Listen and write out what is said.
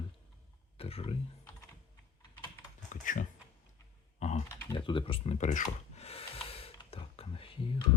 3. Так, а що? Ага, я туди просто не перейшов. Так, config.